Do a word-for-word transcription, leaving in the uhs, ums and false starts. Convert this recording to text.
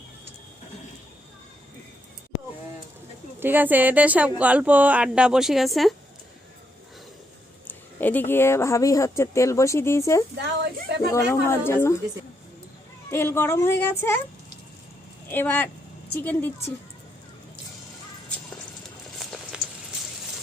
ঠিক আছে, এদের সব গল্প আড্ডা বসে গেছে। এদিকে ভাবি হচ্ছে তেল বসিয়ে দিয়েছে গরম হওয়ার জন্য। তেল গরম হয়ে গেছে, এবার চিকেন দিচ্ছি।